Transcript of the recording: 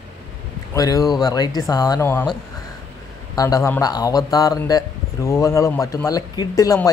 ഒരു വെറൈറ്റി സാധനമാണ്. അതുകൊണ്ട് നമ്മുടെ അവതാറിന്റെ രൂപങ്ങളും മറ്റും നല്ല കിടിലം.